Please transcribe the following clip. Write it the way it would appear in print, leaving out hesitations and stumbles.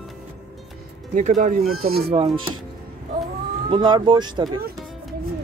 Ne kadar yumurtamız varmış. Bunlar boş tabii.